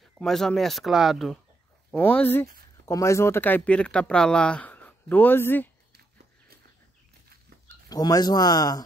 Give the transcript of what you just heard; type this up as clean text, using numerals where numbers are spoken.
Com mais uma mesclado, 11. Com mais uma outra caipira que tá pra lá, 12. Com mais uma